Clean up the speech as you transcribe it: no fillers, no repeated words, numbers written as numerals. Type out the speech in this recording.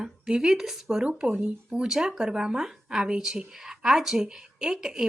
વિવિધ સ્વરૂપોની પૂજા કરવામાં આવે છે. આજે એક.